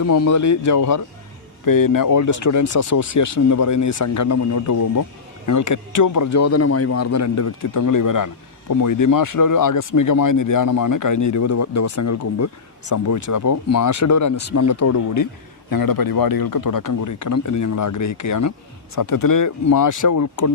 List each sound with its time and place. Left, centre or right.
0.0 s a man's voice: left